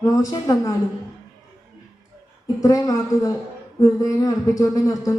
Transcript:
മോക്ഷം തന്നാലും. ഇത്രയും വാക്കുകൾ ഗുരുദേവനെ അർപ്പിച്ചുകൊണ്ട് നിർത്തുന്നു.